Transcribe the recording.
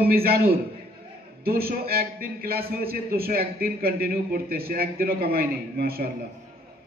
মিজানুর 201 দিন ক্লাস হয়েছে, 201 দিন কন্টিনিউ পড়তে এসে একদিনও কামাই নেই, মাশাআল্লাহ।